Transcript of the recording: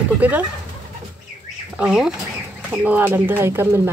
كده اهو، الله اعلم ده هيكمل.